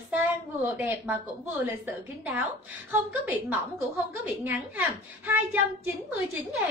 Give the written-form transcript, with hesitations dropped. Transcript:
Sang vừa đẹp mà cũng vừa lịch sự kín đáo, không có bị mỏng cũng không có bị ngắn ha. 299.000.